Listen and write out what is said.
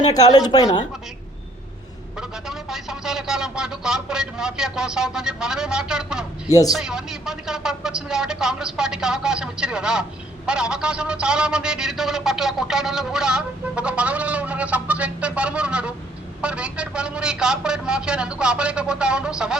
College పైన ఇప్పుడు గతంలో 10 సంవత్సరాల కాలం పాటు కార్పొరేట్ మాఫియా కొనసాగుతుందని చెప్పి మనమే మాట్లాడుకున్నాం. సో ఇవన్నీ ఇబ్బందికర పరిస్థితి వచ్చింది కాబట్టి కాంగ్రెస్ పార్టీకి అవకాశం ఇచ్చింది కదా. మరి అవకాశంలో చాలా మంది నిరుద్యోగుల పట్ల కొట్లాడడంలో కూడా ఒక పదవులలో ఉన్నారు. సపోజ్ వెంకట్ బల్మూరి ఉన్నాడు. మరి వెంకట్ బల్మూరి ఈ కార్పొరేట్ మాఫియాని ఎందుకు ఆపలేకపోతా ఉండు?